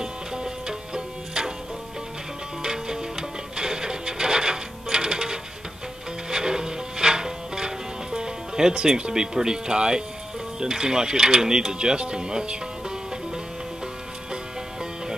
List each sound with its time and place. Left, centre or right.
0.0 s music: right
2.6 s music: right
10.6 s speech: right
14.3 s music: right